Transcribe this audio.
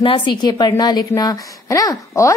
सीखे, पढ़ना लिखना, है ना, और।